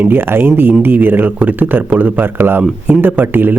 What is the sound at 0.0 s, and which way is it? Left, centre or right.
Speech, right.